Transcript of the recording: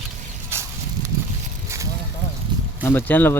நம்ம சேனலை.